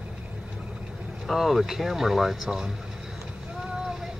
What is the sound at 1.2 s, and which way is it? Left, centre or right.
Speech, centre.